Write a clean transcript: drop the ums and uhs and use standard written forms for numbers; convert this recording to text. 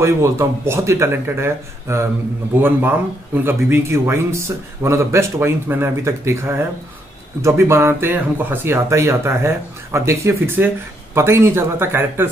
वही बोलता हूँ, बहुत ही टैलेंटेड है भुवन बाम। उनका बीबी की wines one of the best wines मैंने अभी तक देखा है। जब भी बनाते हैं हमको हंसी आता ही आता है। और देखिए फिर से पता ही नहीं चल रहा था कैरेक्टर।